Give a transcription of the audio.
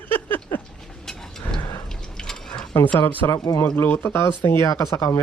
Ang sarap-sarap mo magluto, tapos nahiya ka sa camera.